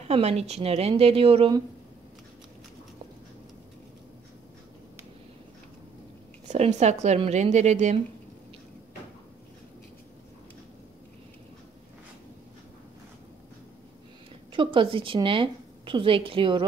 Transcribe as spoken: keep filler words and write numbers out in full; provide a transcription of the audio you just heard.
Hemen içine rendeliyorum. Sarımsaklarımı rendeledim. Çok az içine tuz ekliyorum.